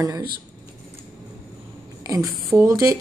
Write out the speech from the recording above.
And fold it